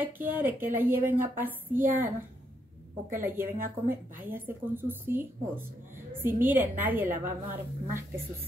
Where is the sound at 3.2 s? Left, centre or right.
Centre.